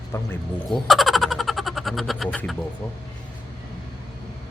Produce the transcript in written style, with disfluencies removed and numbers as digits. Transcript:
Parang may buko. Ano ba ito? Coffee buko?